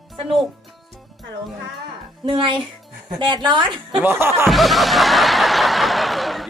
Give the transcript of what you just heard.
สนุก ฮัลโหลค่ะ เหนื่อย แดดร้อน ว้า